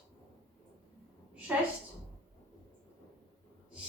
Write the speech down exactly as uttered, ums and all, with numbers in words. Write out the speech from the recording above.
sześć,